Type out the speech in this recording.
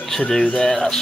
to do there. That's